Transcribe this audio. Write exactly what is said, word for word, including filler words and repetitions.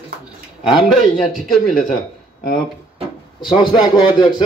हाम्रै यहाँ ठिकै मिलेछ संस्थाको अध्यक्ष।